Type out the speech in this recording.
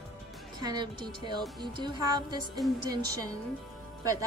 Kind of detailed. You do have this indention, but